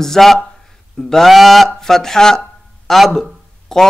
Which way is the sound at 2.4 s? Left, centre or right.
Centre.